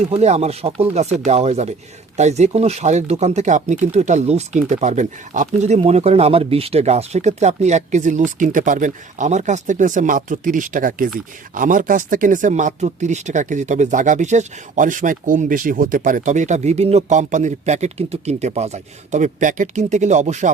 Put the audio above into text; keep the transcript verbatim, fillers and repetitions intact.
হলে আমার সকল গাছে দেওয়া হয়ে যাবে। তাই যে কোনো সারের দোকান থেকে আপনি কিন্তু এটা লুজ কিনতে পারবেন। আপনি যদি মনে করেন আমার বিশটা গাছ, সেক্ষেত্রে আপনি এক কেজি লুজ কিনতে পারবেন। আমার কাছ থেকে নেছে মাত্র তিরিশ টাকা কেজি, আমার কাছ থেকে নেছে মাত্র তিরিশ টাকা কেজি। তবে জায়গা বিশেষ অনেক সময় কম বেশি হতে পারে। তবে এটা বিভিন্ন কোম্পানির প্যাকেট কিন্তু কিনতে পাওয়া যায়। তবে প্যাকেট কিনতে গেলে অবশ্যই।